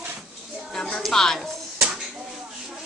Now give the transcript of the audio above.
Number 5.